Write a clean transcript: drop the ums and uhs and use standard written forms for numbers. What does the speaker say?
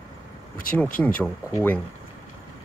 うちの近所の公園。